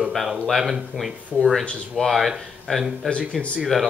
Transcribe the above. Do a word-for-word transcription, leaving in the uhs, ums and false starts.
About eleven point four inches wide, and as you can see, that